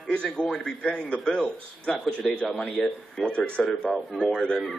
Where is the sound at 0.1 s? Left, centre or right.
Centre.